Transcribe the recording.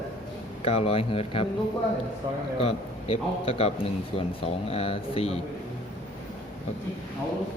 900 เฮิรตซ์ครับ ก็ F เท่ากับ1ส่วน2 RC.